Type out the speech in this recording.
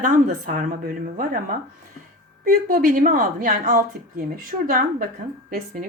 Da sarma bölümü var ama büyük bobinimi aldım. Yani alt ipliğimi. Şuradan bakın resmini.